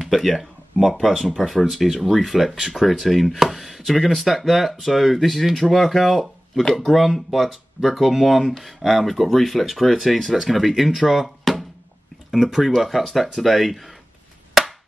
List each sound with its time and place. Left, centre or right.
0.0 s speech: centre